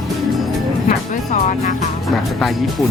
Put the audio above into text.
หมักด้วยซอสนะคะ แบบสไตล์ญี่ปุ่น